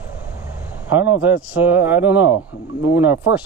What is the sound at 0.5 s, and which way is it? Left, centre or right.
A man's voice, centre.